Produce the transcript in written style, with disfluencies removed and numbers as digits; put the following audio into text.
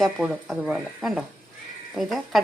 പൊടും അതുപോലെ കണ്ടോ. അപ്പോൾ ഇത്.